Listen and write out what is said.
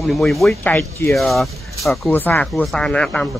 នីមួយៗចែកជាគ្រួសារគ្រួសារណាដាំ។